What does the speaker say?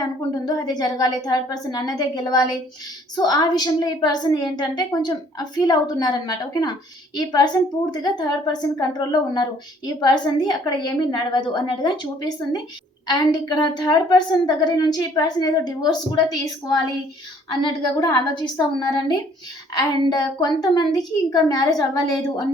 అనుకుంటుందో అదే జరగాలి, third person అన్నదే గెలవాలి. సో ఆ విషయంలో ఈ పర్సన్ ఏంటంటే కొంచెం ఫీల్ అవుతున్నారనమాట. ఓకేనా? ఈ పర్సన్ పూర్తిగా థర్డ్ పర్సన్ కంట్రోల్లో ఉన్నారు. ఈ పర్సన్ది అక్కడ ఏమీ నడవదు అన్నట్టుగా చూపిస్తుంది. అండ్ ఇక్కడ థర్డ్ పర్సన్ దగ్గర నుంచి ఈ పర్సన్ ఏదో డివోర్స్ కూడా తీసుకోవాలి అన్నట్టుగా కూడా ఆలోచిస్తూ ఉన్నారండి. అండ్ కొంతమందికి ఇంకా మ్యారేజ్ అవ్వలేదు.